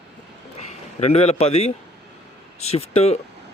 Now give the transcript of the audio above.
2010 Swift.